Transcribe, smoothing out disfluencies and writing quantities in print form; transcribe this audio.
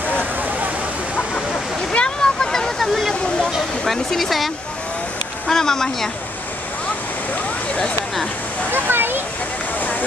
Dibilang mau ketemu temennya Bunda. Bukan di sini sayang. Mana mamahnya? Sebelah sana.